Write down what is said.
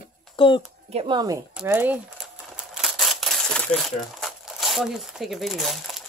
Go get mommy. Ready? Take a picture. Oh, he's take a video.